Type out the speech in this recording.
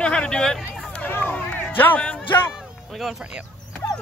Know how to do it. Jump, jump. Let me go in front of you.